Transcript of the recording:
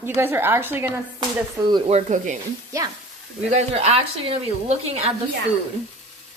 You guys are actually gonna see the food we're cooking. Yeah. You guys are actually gonna be looking at the food.